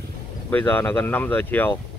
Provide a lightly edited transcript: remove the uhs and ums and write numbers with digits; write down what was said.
Bây giờ là gần 5 giờ chiều.